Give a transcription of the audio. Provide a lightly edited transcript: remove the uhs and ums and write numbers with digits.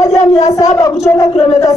700 kutoka kilomita.